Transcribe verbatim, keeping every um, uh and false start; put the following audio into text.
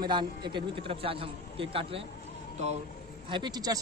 मैदान एकेडमी की तरफ से आज हम केक काट रहे हैं। तो हैप्पी टीचर्स।